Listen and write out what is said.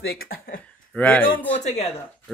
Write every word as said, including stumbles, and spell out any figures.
Right. They don't go together.